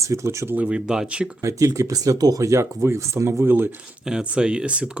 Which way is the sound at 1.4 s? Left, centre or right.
Right.